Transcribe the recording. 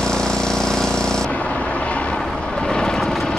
(no speech)